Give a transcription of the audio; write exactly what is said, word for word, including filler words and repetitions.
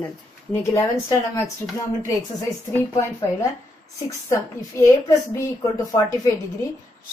இன்னைக்கு eleventh standard maths trigonometry exercise three point ஃபைவ்ல six sum. If A plus B equal to forty five degree.